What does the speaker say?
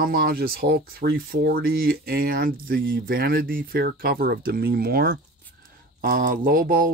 Homage's Hulk 340 and the Vanity Fair cover of Demi Moore. Lobo.